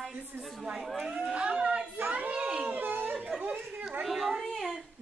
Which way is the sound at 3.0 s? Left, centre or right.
Centre.